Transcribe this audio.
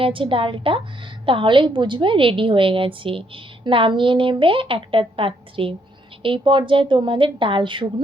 গেছে ডালটা, তাহলেই বুঝবে রেডি হয়ে গেছে। নামিয়ে নেবে একটা পাত্রে। এই পর্যায়ে তোমাদের ডাল শুকনো।